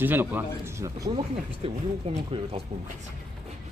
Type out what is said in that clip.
준수현이었구나. 준수현. 골 먹힌 건 비슷해. 우리 골 먹고 15골 먹혔어.